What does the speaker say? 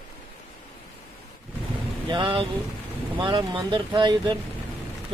यहाँ हमारा मंदिर था इधर।